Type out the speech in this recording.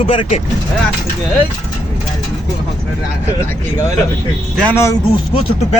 বেরকে। কেন উসকো ছোট।